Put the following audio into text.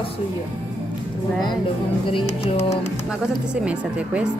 Io. Bello, un grigio. Ma cosa ti sei messa te? Questo?